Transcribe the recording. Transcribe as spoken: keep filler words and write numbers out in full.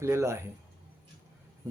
आहे.